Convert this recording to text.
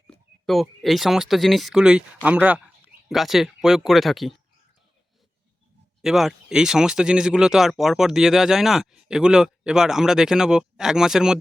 তো এই সমস্ত জিনিসগুলোই আমরা গাছে প্রয়োগ করে থাকি। এবার এই সমস্ত জিনিসগুলো তো আর পরপর দিয়ে দেওয়া যায় না, এগুলো এবার আমরা দেখে নেব এক মাসের মধ্যে।